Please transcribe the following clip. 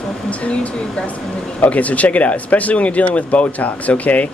Will continue to egress from the needle. Okay, so check it out, especially when you're dealing with Botox, okay?